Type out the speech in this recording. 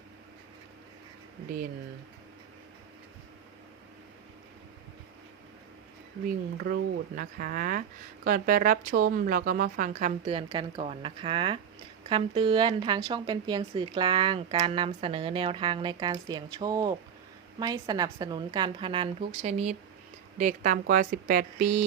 เด่น วิ่งรูดนะคะ ก่อนไปรับชมเราก็มาฟังคำเตือนกันก่อนนะคะคำเตือนทางช่องเป็นเพียงสื่อกลาง การนำเสนอแนวทางในการเสี่ยงโชค ไม่สนับสนุนการพนันทุกชนิด เด็กต่ำกว่า 18 ปี